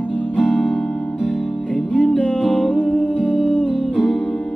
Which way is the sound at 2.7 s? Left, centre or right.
Right.